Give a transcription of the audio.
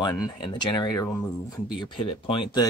And the generator will move and be your pivot point. The